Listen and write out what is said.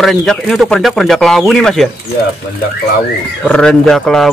Perenjak ini untuk perenjak lawu nih Mas ya? Iya, perenjak lawu. Perenjak lawu.